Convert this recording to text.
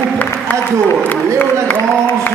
Ado Léo Lagrange.